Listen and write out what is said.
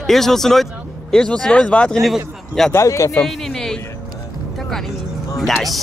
Eerst wil ze nooit het water in, nu wil... Ja, duik even. Nee, nee, nee. Dat kan ik niet. Nice.